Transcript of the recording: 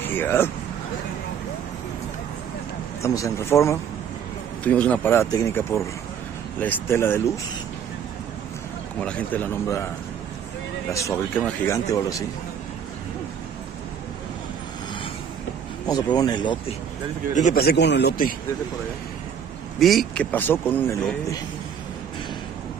Estamos en Reforma. Tuvimos una parada técnica por la estela de luz, como la gente la nombra, la suavicrema gigante o algo así. Vamos a probar un elote. Vi que pasé con un elote. Vi que pasó con un elote.